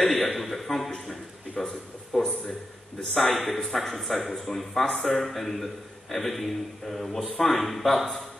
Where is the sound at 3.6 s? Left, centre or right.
Centre.